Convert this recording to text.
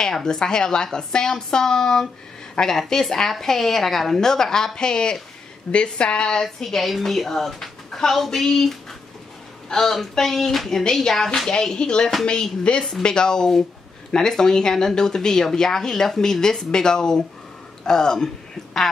Tablets. I have like a Samsung. I got this iPad. I got another iPad this size. He gave me a Kobe thing, and then y'all, he left me this big old, now this don't even have nothing to do with the video, but y'all, he left me this big old.